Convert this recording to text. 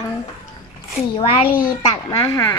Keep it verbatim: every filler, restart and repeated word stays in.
สีวลีตักมหา